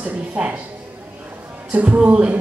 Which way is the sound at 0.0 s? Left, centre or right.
Centre.